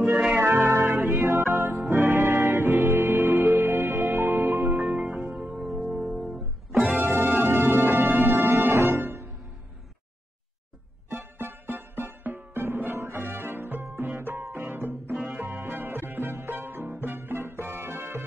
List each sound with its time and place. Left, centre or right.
0.4 s music: right
1.3 s music: right
4.8 s music: centre
6.9 s music: right
11.1 s music: right